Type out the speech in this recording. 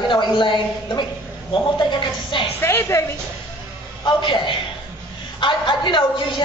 You know, Elaine, one more thing I got to say. Say it, baby. Okay. You know, you.